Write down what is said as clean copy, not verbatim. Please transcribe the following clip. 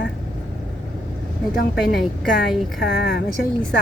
ไม่ต้องไปไหนไกลค่ะ ไม่ใช่อีสาน